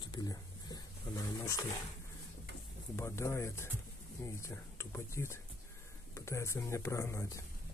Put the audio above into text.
Она ножкой бодает, видите, тупотит, пытается меня прогнать.